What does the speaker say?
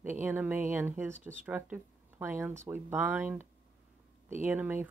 the enemy and his destructive plans. We bind the enemy.